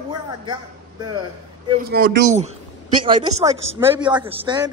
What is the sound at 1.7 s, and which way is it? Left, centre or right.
A woman's voice, right.